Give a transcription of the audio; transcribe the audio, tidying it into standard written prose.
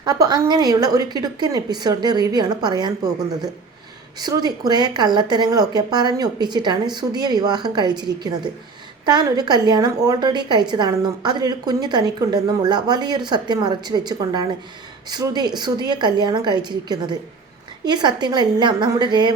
അപ്പോൾ അങ്ങനെയുള്ള ഒരു കിടുക്കൻ എപ്പിസോഡിന്റെ റിവ്യൂ ആണ് പറയാൻ പോകുന്നത്. ശ്രുതി കുറേ കള്ളത്തരങ്ങളൊക്കെ പറഞ്ഞൊപ്പിച്ചിട്ടാണ് ശ്രുതിയെ വിവാഹം കഴിച്ചിരിക്കുന്നത്. താൻ ഒരു കല്യാണം ഓൾറെഡി കഴിച്ചതാണെന്നും അതിലൊരു കുഞ്ഞ് തനിക്കുണ്ടെന്നുമുള്ള വലിയൊരു സത്യം മറച്ചു വെച്ചുകൊണ്ടാണ് ശ്രുതി ശ്രുതിയെ കല്യാണം കഴിച്ചിരിക്കുന്നത്. ഈ സത്യങ്ങളെല്ലാം നമ്മുടെ